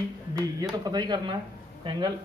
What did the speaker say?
B ये तो पता ही करना है, एंगल।